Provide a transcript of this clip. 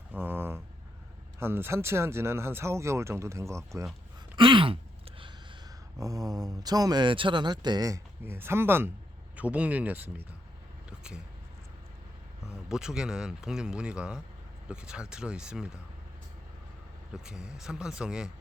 한 산채한 지는 한 4, 5개월 정도 된 것 같고요. 처음에 채란할 때 3반 조복륜이었습니다. 이렇게 모촉에는 복륜 무늬가 이렇게 잘 들어 있습니다. 이렇게 3반성에.